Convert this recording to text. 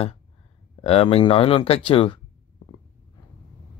mình nói luôn cách trừ.